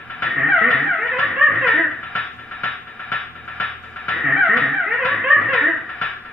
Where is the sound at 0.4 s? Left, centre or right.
Centre.